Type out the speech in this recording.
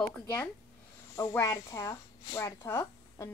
Poke again, a Rattata,